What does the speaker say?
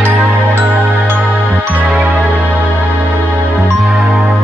(no speech)